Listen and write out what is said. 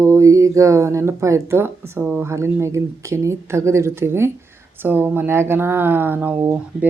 ಈಗ ನೆನಪಾಯಿತು. ಸೊ ಹಾಲಿನ ಮ್ಯಾಗಿನ ಕೆನೆ ತೆಗೆದಿಡ್ತೀವಿ. ಸೊ ಮನ್ಯಾಗನ ನಾವು.